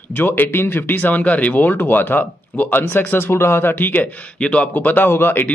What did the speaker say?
जो 1857 का रिवोल्ट हुआ था वो अनसक्सेसफुल रहा था, ठीक है, ये तो आपको पता होगा।